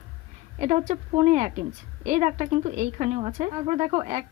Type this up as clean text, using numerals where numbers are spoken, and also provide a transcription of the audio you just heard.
এটা হচ্ছে 0.75 ইঞ্চ। এই দাগটা কিন্তু এইখানেও আছে। তারপর দেখো 1।